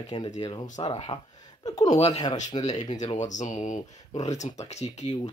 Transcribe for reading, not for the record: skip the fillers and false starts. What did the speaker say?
المكانة ديالهم صراحة. نكونوا واضحين، راه شفنا اللاعبين ديال واد زم وال rythme التكتيكي.